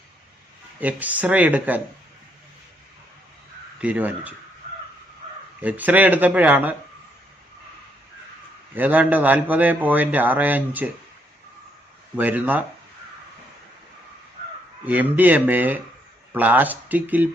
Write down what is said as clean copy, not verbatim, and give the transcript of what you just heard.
X-ray എടുക്കാൻ തീരുമാനിച്ചു. X-ray എടുത്തപ്പോഴാണ് ഏതാണ്ട് 40.65 വരുന്ന MDMA പ്ലാസ്റ്റിക്കിൽ.